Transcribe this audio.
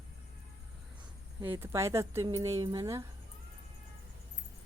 Te paita tuminei mana.